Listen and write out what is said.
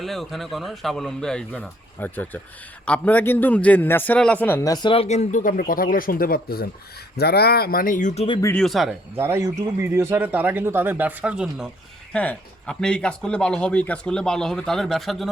ওখানে কোনো স্বাবলম্বী আসবে না। আচ্ছা আচ্ছা, আপনারা কিন্তু যে ন্যাচারাল আছে না, ন্যাচারাল কিন্তু আপনি কথাগুলো শুনতে পারতেছেন। যারা মানে ইউটিউবে ভিডিও ছাড়ে, যারা ইউটিউবে ভিডিও ছাড়ে তারা কিন্তু তাদের ব্যবসার জন্য, হ্যাঁ আপনি এই কাজ করলে ভালো হবে, এই কাজ করলে ভালো হবে, তাদের ব্যবসার জন্য।